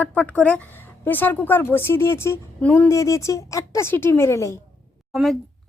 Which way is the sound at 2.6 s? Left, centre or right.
Left.